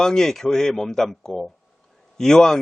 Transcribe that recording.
이왕의 교회에 몸담고 이왕.